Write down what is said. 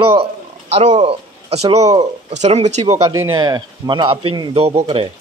Aro selo seram kechi bo kadine mano aping do bo kare.